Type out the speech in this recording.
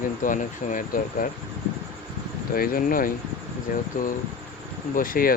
কিন্তু অনেক সময়ের দরকার। তো এই জন্যই যেহেতু বসেই।